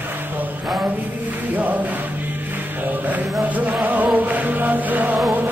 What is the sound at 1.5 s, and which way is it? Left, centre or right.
Music, right.